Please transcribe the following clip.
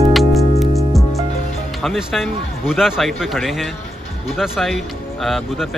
हम इस time बुदा site पे खड़े हैं। बुदा साइट।